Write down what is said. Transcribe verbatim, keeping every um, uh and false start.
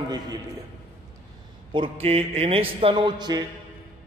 Vigilia, porque en esta noche